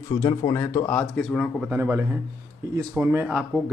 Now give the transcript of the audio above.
Fusion phone है। तो आज के इस वीडियो को बताने वाले हैं कि इस फ़ोन में आपको।